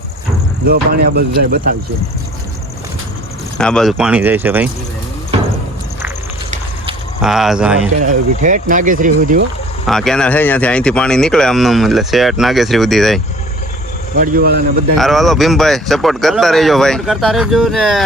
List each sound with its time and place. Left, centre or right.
0.7 s speech: right
3.6 s speech: centre
7.2 s speech: centre
8.0 s speech: right
9.8 s speech: centre
14.2 s speech: right
14.9 s speech: centre